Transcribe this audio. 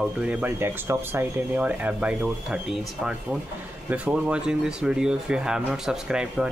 How to enable desktop site in your Fbmightnote 13 smartphone. Before watching this video, if you have not subscribed to our